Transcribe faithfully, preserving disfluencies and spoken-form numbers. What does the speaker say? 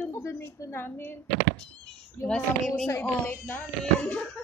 Donate namin. Yung Diba si mga pusa Miming, oh. i-donate namin.